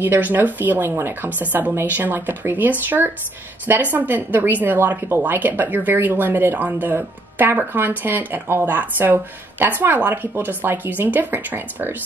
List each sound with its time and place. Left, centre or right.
0.0 s speech: right